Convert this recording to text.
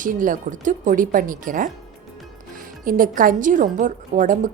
மிஷினில் கொடுத்து பொடி பண்ணிக்கிறேன். இந்த கஞ்சி ரொம்ப உடம்புக்கு.